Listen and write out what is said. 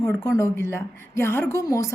ಹೊಡ್ಕೊಂಡು ಹೋಗಿಲ್ಲ, ಯಾರಿಗೂ ಮೋಸ.